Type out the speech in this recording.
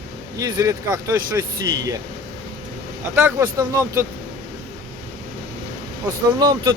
Ізрідка хтось щось сіє. А так в основному тут.